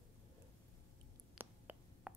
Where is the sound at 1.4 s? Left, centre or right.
Centre.